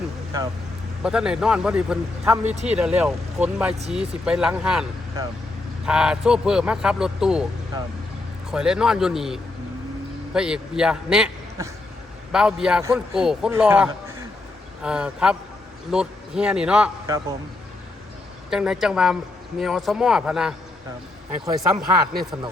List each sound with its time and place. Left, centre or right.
1.0 s a man's voice: centre
8.4 s a man's voice: centre
18.5 s a man's voice: centre
21.8 s speech: right